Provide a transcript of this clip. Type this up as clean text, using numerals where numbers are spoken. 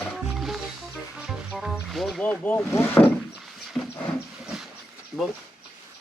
বও, বও, বও, বও। বও।